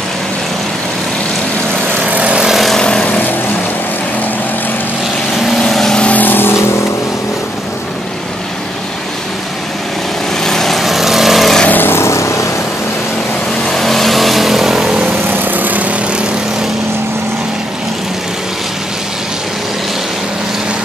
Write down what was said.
(no speech)